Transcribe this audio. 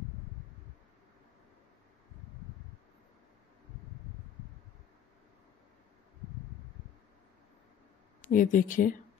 ये देखिए।